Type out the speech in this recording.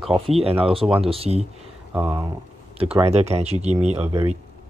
Coffee, and I also want to see the grinder can actually give me a very